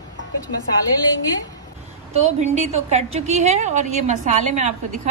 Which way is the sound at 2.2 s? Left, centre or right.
Right.